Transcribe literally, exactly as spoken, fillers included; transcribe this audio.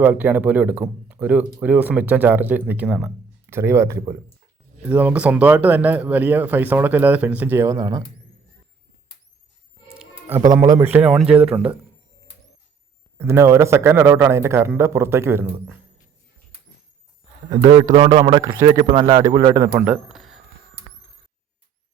Battery ആണെങ്കിൽ പോലും എടുക്കും. ഒരു ഒരു ദിവസം മിച്ചം ചാർജ് നിൽക്കുന്നതാണ് ചെറിയ ബാറ്ററി പോലും. ഇത് നമുക്ക് സ്വന്തമായിട്ട് തന്നെ വലിയ പൈസ മുടക്കില്ലാതെ ഫെൻസിങ് ചെയ്യാവുന്നതാണ്. അപ്പോൾ നമ്മൾ മെഷീൻ ഓൺ ചെയ്തിട്ടുണ്ട്. ഇതിന് ഓരോ സെക്കൻഡ് ഇടവിട്ടാണ് ഇതിന്റെ കറണ്ട് പുറത്തേക്ക് വരുന്നത്. ഇത് ഇട്ടതുകൊണ്ട് നമ്മുടെ കൃഷിയൊക്കെ ഇപ്പോൾ നല്ല അടിപൊളിയായിട്ട് നിൽപ്പുണ്ട്.